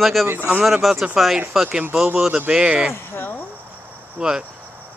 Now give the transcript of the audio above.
I'm not about to fight fucking Bobo the bear. What the hell? What?